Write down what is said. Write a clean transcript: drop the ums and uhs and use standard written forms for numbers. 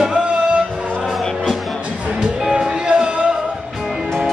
Scenario.